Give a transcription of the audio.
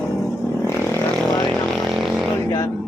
Gagawa rin ako ng install dyan.